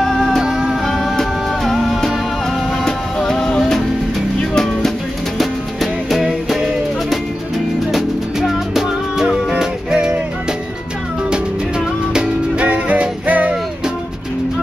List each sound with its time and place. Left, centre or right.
0.0 s music: centre
0.4 s music: centre
0.8 s music: centre
11.2 s music: centre
12.6 s music: right